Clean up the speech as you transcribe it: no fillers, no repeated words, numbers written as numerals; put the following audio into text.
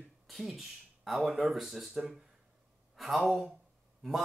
Teach our nervous system how much.